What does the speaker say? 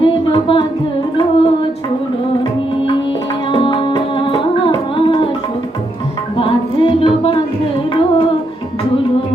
বাঁধলো বাঁধলো ঝুলনিয়া, বাঁধলো বাঁধলো।